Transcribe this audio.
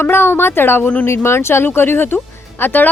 ગામડાઓમાં તળાવોનું નિર્માણ ચાલુ કર્યું હતું. આ તળાવ.